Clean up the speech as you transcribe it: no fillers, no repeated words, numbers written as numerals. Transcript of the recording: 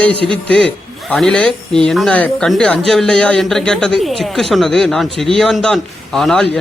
சிரித்து, அணிலே, நீ என்ன கண்டு அஞ்சவில்லையா என்று கேட்டது. சிக்கு சொன்னது, நான் சிறியவன்தான், ஆனால்.